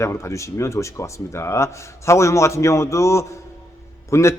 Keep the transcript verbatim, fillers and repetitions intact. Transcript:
봐주시면 좋으실 것 같습니다. 사고 유무 같은 경우도 본네트.